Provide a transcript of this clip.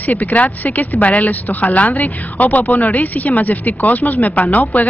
Επικράτησε και στην παρέλαση στο Χαλάνδρι, όπου από νωρίς είχε μαζευτεί κόσμος με πανό που